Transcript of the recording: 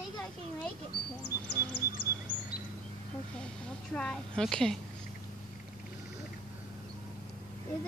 Think I can make it to that one. Okay, I'll try. Okay. Is